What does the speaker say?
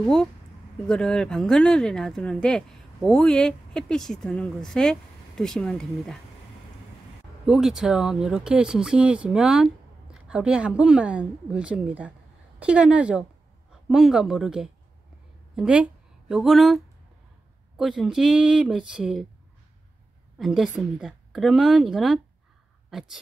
그리고 이거를 방그늘에 놔두는데 오후에 햇빛이 드는 곳에 두시면 됩니다. 여기처럼 이렇게 싱싱해지면 하루에 한 번만 물 줍니다. 티가 나죠? 뭔가 모르게. 근데 요거는 꽂은 지 며칠 안 됐습니다. 그러면 이거는 아침.